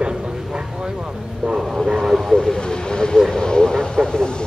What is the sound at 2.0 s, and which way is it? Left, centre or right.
Vehicle, centre.